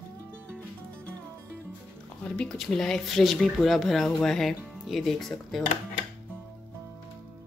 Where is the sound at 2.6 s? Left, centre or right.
Centre.